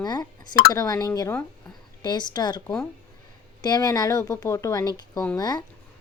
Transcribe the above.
சீக்கிரம் வணங்கிரும், டேஸ்ட்டாக இருக்கும். தேவையான அளவு உப்பு போட்டு வணக்கிக்கோங்க.